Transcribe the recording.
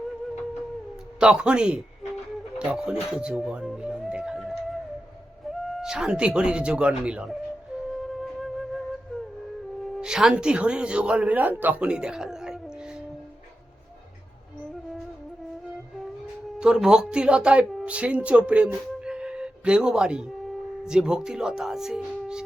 তখনই তখনই তো যুগল মিলন দেখা যায়, শান্তি হরির যুগল মিলন, শান্তি হরির যুগল মিলন তখনই দেখা যায়। তোর ভক্তিলতায় সিঞ্চ প্রেম, প্রেমবাড়ি, যে ভক্তিলতা আছে।